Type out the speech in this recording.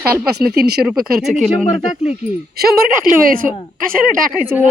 कालपासून 300 रुपये खर्च केले. 100 टाकले की. 100 टाकले वयस, कशाला टाकायचं?